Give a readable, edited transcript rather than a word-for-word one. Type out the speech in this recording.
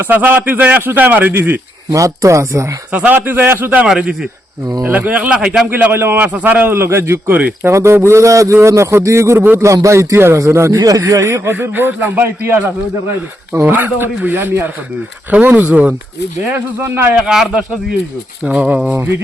চাচা ভাতিজা এক সুতায় মারি দিছি। মাত তো আছে। চাচা ভাতিজা এক সুতায় মারি দিছি। এলা একলা খাইতাম কিলা কইলাম আমার চাচার লগে যোগ করি। এখন তো বুঝা যায় যে না, কদু ইগুর বহুত লম্বা ইতিহাস আছে না? জি, জি, ই কদুর বহুত লম্বা ইতিহাস আছে, ওই দেখরাই। ও। কান্দ করি বইয়া নিয়ার কদু। কেমন ওজন? ই বেশ ওজন না, এক 8-10 কেজি অইবো। ও।